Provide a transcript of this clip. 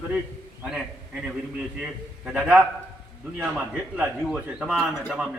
કરી અને એને વિરમીએ છીએ કે દાદા, દુનિયામાં જેટલા જીવો છે તમામે તમામને.